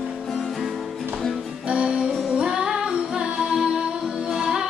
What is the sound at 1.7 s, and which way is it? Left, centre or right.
Music, right.